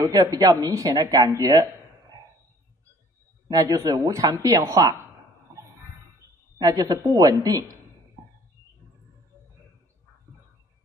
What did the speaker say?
有一个比较明显的感觉，那就是无常变化，那就是不稳定。